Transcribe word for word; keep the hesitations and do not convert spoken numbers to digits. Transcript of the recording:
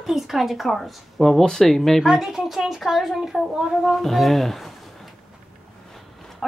These kinds of cars. Well, we'll see. Maybe. How they can change colors when you put water on them. Yeah.